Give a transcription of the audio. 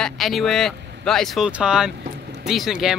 Anyway, that is full time. Decent game.